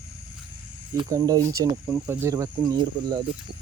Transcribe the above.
ಈ ಕಂಡ ಇಂಚನೆ ಉಪ್ಪುಂಡು, ಪಜಿರ್ ಬತ್ತ್ ನೀರು ಫುಲ್ ಆದುಪ್ಪು.